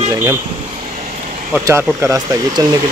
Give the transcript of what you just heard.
जाएंगे हम। और 4 फुट का रास्ता है ये चलने के लिए।